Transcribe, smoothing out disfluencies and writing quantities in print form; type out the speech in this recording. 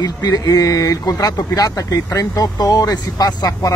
Il contratto pirata che 38 ore si passa a